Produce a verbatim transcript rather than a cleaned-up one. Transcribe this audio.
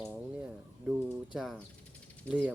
องเนี่ยดูจาก เหลี่ยม